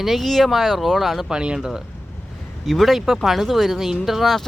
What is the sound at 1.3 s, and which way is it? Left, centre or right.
Speech, centre.